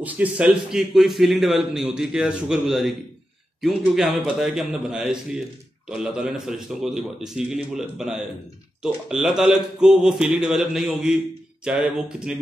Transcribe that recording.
उसकी सेल्फ की कोई फीलिंग डेवलप नहीं होती कि यार शुक्रगुजारी की। क्यों? क्योंकि हमें पता है कि हमने बनाया इसलिए, तो अल्लाह ताला ने फरिश्तों को तो इसी के लिए बनाया है। तो अल्लाह ताला को वो फीलिंग डेवलप नहीं होगी, चाहे वो कितनी।